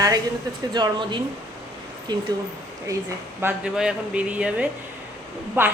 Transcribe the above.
আরেকজনের তো আজকে জন্মদিন, কিন্তু এই যে বার্থডে বয় এখন বেরিয়ে যাবে।